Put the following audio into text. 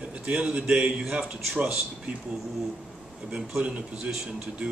At the end of the day, you have to trust the people who have been put in a position to do.